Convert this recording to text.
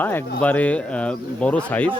একবারে বড় সাইজ।